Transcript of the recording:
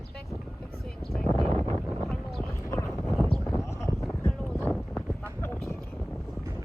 백스윙 짧게, 팔로우는 낮고 길게.